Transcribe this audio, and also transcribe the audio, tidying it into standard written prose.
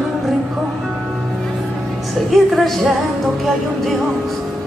Un rincón, seguir creyendo que hay un Dios.